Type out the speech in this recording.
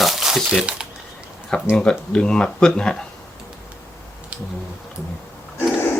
พิเศษ ครับนี่มันก็ดึงมาปึ๊ดนะฮะ